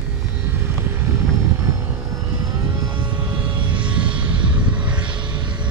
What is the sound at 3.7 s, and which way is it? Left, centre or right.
Vehicle, centre.